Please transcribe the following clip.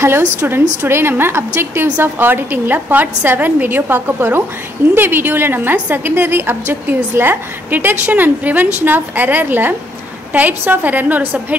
Hello students, today நம்ம objectives of ஆடிட்டிங்கில் part 7 video பார்க்க போகிறோம். இந்த வீடியோவில் நம்ம secondary அப்ஜெக்டிவ்ஸில் detection and prevention of எரரில் types of எரர்னு ஒரு சப்ஹெட்.